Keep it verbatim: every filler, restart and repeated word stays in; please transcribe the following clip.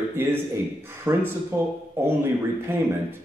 There is a principal-only repayment.